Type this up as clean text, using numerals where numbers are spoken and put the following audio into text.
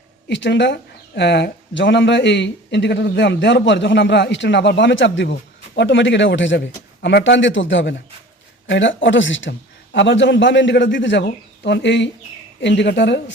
স্ট্যান্ডটা যখন আমরা এই ইন্ডিকেটর দিলাম, দেওয়ার পর যখন আমরা স্ট্যান্ড আবার বামে চাপ দিব, অটোমেটিক এটা উঠে যাবে, আমরা টান দিয়ে তুলতে হবে না, এটা অটো সিস্টেম। আবার যখন বামে ইন্ডিকেটর দিতে যাব তখন এই ইন্ডিকেটারের।